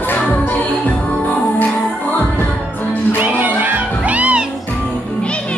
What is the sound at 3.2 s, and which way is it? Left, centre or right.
Music, right.